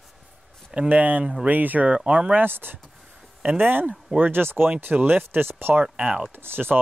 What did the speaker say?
And then raise your armrest. And then we're just going to lift this part out. It's just all